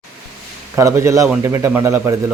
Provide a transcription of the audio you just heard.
కడప జిల్లా ఒంటిమిట్ట మండల పరిధిలో.